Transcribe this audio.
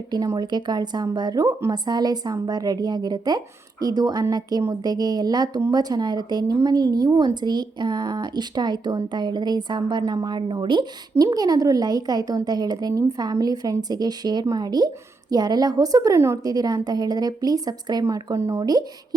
ಹಿಟ್ಟಿನ ಮೊಳಕೆ ಕಾಳು ಸಾಂಬಾರು, ಮಸಾಲೆ ಸಾಂಬಾರು ರೆಡಿಯಾಗಿರುತ್ತೆ. ಇದು ಅನ್ನಕ್ಕೆ, ಮುದ್ದೆಗೆ ಎಲ್ಲ ತುಂಬ ಚೆನ್ನಾಗಿರುತ್ತೆ. ನಿಮ್ಮನೇಲಿ ನೀವು ಒಂದ್ಸರಿ ಇಷ್ಟ ಆಯಿತು ಅಂತ ಹೇಳಿದ್ರೆ ಈ ಸಾಂಬಾರನ್ನ ಮಾಡಿ ನೋಡಿ. ನಿಮಗೇನಾದರೂ ಲೈಕ್ ಆಯಿತು ಅಂತ ಹೇಳಿದ್ರೆ ನಿಮ್ಮ ಫ್ಯಾಮಿಲಿ ಫ್ರೆಂಡ್ಸಿಗೆ ಶೇರ್ ಮಾಡಿ. ಯಾರೆಲ್ಲ ಹೊಸಬ್ರು ನೋಡ್ತಿದ್ದೀರಾ ಅಂತ ಹೇಳಿದ್ರೆ ಪ್ಲೀಸ್ ಸಬ್ಸ್ಕ್ರೈಬ್ ಮಾಡ್ಕೊಂಡು ನೋಡಿ.